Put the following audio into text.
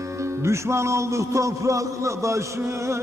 Düşman olduk toprakla taşı.